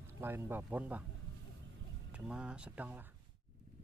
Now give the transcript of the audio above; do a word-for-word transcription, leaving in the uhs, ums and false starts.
Lain babon bang, cuma sedang lah.